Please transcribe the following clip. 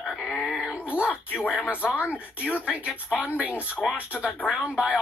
Look, you Amazon, do you think it's fun being squashed to the ground by a